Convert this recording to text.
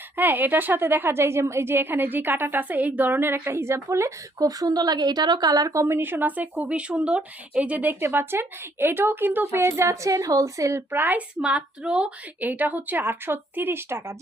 হ্যাঁ, এটার সাথে দেখা যায় যে এই যে এখানে যে কাটাটা আছে, এই ধরনের একটা হিজাব হলে খুব সুন্দর লাগে। এটারও কালার কম্বিনেশন আছে, খুবই সুন্দর। এই যে দেখতে পাচ্ছেন, এটাও কিন্তু পেয়ে যাচ্ছেন হোলসেল প্রাইস মাত্র, এটা হচ্ছে 830 টাকা।